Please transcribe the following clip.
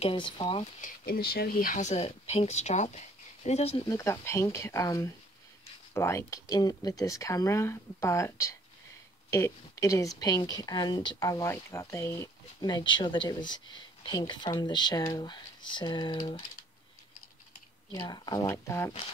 Goes far. In the show, he has a pink strap, and it doesn't look that pink, like in with this camera, but it is pink, and I like that they made sure that it was pink from the show. So yeah, I like that.